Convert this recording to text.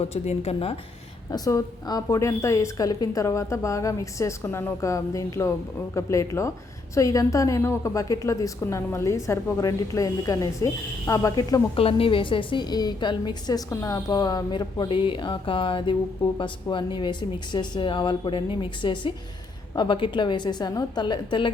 దీనికన్నా. సో ఆ పొడి అంతా వేసి కలిపిన తర్వాత బాగా మిక్స్ చేసుకున్నాను ఒక దీంట్లో ఒక ప్లేట్లో. సో ఇదంతా నేను ఒక బకెట్లో తీసుకున్నాను, మళ్ళీ సరిపోక రెండిట్లో ఎందుకనేసి ఆ బకెట్లో ముక్కలన్నీ వేసేసి ఈ మిక్స్ చేసుకున్న మిరప్పొడి, అది ఉప్పు పసుపు అన్నీ వేసి మిక్స్ చేసి ఆవాల పొడి అన్నీ మిక్స్ చేసి ఆ బకెట్లో వేసేసాను. తెల్ల.